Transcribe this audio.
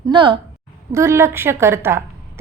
न दुर्लक्ष करता.